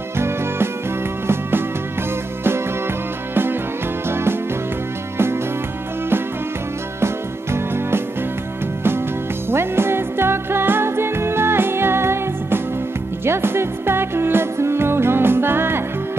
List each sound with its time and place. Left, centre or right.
1.2 s music: right
4.1 s music: right
7.5 s music: right
9.5 s music: right